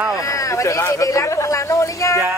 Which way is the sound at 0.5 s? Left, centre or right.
Left.